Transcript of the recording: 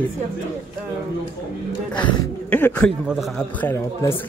On lui demandera après, elle est en place.